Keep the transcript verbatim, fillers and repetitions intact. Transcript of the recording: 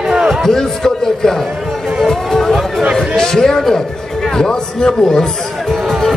Diskoteka. Šiemet jos nebus.